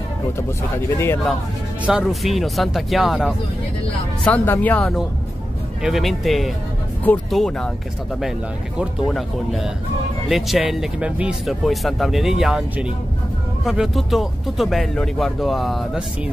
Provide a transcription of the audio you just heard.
Ho avuto la possibilità di vederla, San Rufino, Santa Chiara, San Damiano e ovviamente Cortona, anche è stata bella, anche Cortona con le celle che abbiamo visto e poi Santa Maria degli Angeli. Proprio tutto, tutto bello riguardo ad Assisi.